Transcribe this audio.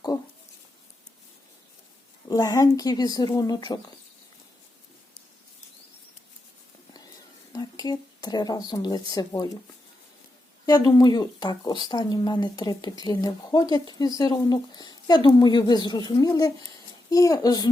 Легенький візеруночок. Накид три разом лицевою. Я думаю, так, останні в мене три петлі не входять в візерунок. Я думаю, ви зрозуміли. І